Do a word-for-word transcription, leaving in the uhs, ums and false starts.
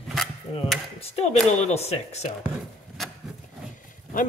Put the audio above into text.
Uh, it's still been a little sick, so. I'm